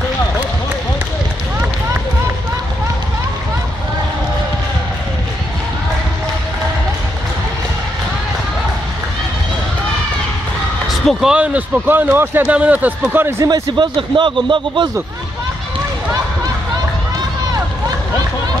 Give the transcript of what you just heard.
Спокойно, спокойно, още една минута. Спокойно, взимай си въздух, много, много въздух.